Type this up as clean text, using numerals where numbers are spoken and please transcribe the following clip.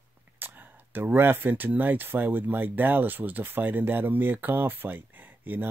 The ref in tonight's fight with Mike Dallas was the fight in that Amir Khan fight. You know.